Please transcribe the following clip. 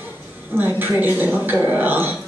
My pretty little girl.